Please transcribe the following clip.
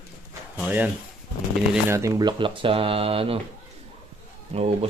O, ayan. Ang binili natin bulaklak sa ano. Naubos.